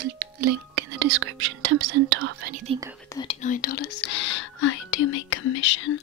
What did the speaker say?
Link in the description, 10% off anything over $39. I do make commission.